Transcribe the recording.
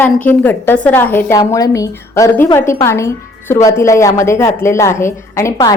आणखीन घट्टसर आहे, त्यामुळे मी अर्धी वाटी पाणी सुरुवातीला यामध्ये घातलेलं आहे आणि पाणी.